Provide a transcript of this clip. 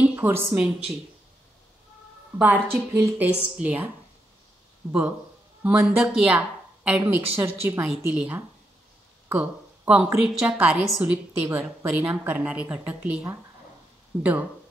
रिइन्फोर्समेंटची बारची field taste लिहा. ब. मंदक या ॲडमिक्सचरची माहिती लिहा. क. कॉंक्रीटच्या कार्यसुलभतेवर परिणाम करणारे घटक लिहा. ड.